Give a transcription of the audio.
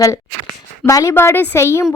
வழிபாடு செய்யும்.